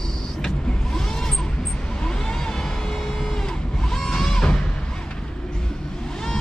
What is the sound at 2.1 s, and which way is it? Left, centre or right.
Vehicle, centre.